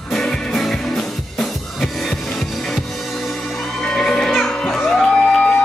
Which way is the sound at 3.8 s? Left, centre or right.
Centre.